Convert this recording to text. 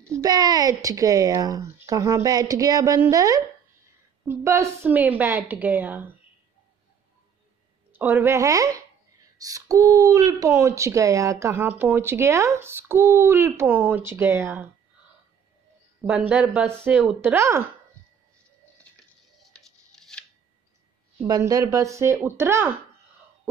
बैठ गया। कहाँ बैठ गया बंदर? बस में बैठ गया और वह स्कूल पहुंच गया। कहाँ पहुंच गया? स्कूल पहुंच गया। बंदर बस से उतरा। बंदर बस से उतरा।